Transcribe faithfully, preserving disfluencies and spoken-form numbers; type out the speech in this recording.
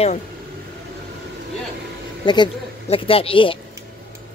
Yeah. Look at look at that it.